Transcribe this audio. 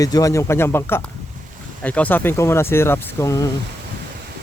Videohan yung kanyang bangka. Ay kausapin ko muna si Raps kung.